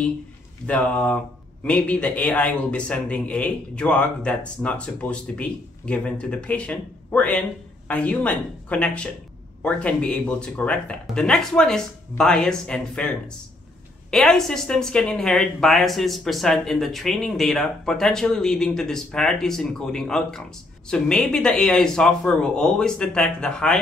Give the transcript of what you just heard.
Maybe the AI will be sending a drug that's not supposed to be given to the patient, wherein a human connection or can be able to correct that. The next one is bias and fairness. AI systems can inherit biases present in the training data, potentially leading to disparities in coding outcomes. So maybe the AI software will always detect the high